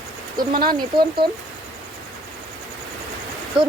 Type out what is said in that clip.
ตุนมานอนนี่ตุนตุน ตุน